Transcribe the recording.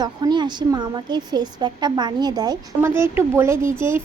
যখনই আসি মা আমাকে এই ফেস প্যাকটা বানিয়ে দেয়। তোমাদের একটু বলে দিই যে এই